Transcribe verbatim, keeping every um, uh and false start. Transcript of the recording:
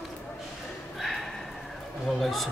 والله.